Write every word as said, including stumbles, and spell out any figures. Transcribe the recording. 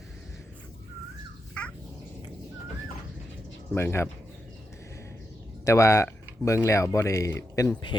เบิ่งครับ แต่ว่าเบิ่งแล้วบ่ได้เป็นแผ